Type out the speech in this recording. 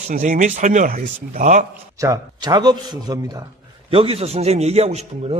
선생님이 설명을 하겠습니다. 자, 작업 순서입니다. 여기서 선생님 얘기하고 싶은 거는